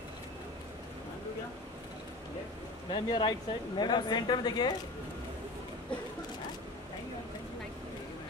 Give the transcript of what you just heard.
Ma'am ये right side. Madam centre में देखिए।